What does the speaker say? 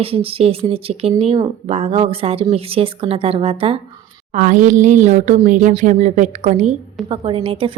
చేసిన చికెన్ని బాగా ఒకసారి మిక్స్ చేసుకున్న తర్వాత ఆయిల్ని లో టు మీడియం ఫ్లేమ్లో పెట్టుకొని పకోడీని అయితే.